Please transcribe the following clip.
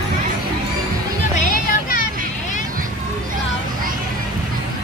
Mẹ vô cái mẹ.